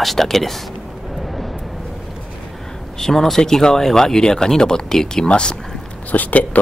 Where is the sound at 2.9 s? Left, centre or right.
Centre.